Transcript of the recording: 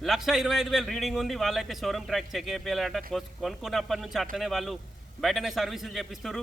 1,25,000 reading ఉంది. వాళ్ళైతే showroom track check అయిపోయారట. కొనుక్కున్నప్పటి నుంచి అట్లనే వాళ్ళు బయటనే సర్వీసులు చేపిస్తారు.